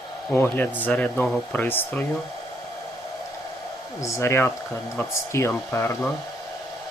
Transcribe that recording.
Огляд зарядного пристрою. Зарядка 20 амперна.